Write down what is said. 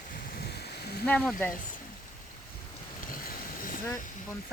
З Днем Одеси. З бонсай.